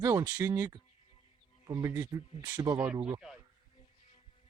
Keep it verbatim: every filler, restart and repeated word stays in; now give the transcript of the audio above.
Wyłącz silnik, bo będzie szybował długo.